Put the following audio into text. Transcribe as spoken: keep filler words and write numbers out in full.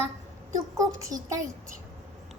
조금 기다리세요.